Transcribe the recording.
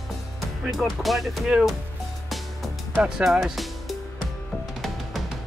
We've got quite a few that size.